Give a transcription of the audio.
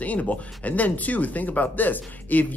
Sustainable. And then two, think about this. If